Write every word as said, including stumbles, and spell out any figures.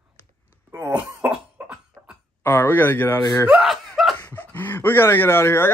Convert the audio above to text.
Oh. All right, we gotta get out of here. We gotta get out of here. I